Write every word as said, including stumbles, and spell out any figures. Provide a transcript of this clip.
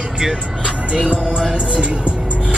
They gon' wanna take.